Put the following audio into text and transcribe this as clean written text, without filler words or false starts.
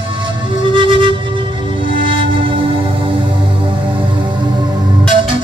(no speech)